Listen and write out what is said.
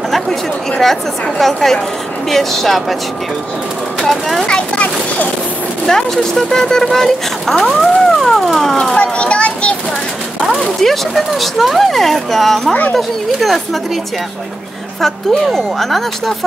Она хочет играться с куколкой без шапочки. Правда? Да, уже что-то оторвали. А где же ты нашла это? Мама даже не видела, смотрите. Фату, она нашла.